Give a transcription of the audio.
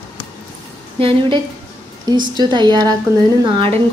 ഞാനിവിടെ ഈ സ്റ്റൂ തയ്യാറാക്കുന്നതിന് നാടൻ